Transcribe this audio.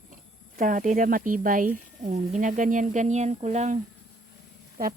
Tida matibay. Oh, ginaganyan-ganyan ko lang.